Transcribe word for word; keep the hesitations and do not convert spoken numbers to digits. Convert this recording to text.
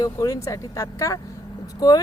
कोळींसाठी तात्काळ कोळी.